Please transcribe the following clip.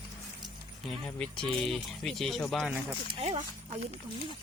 นี่ครับวิธีชาวบ้านนะครับ เอ้ยวะเอายืนตรงนี้